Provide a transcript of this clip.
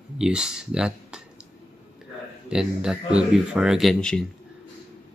Use that. Then that will be for Genshin.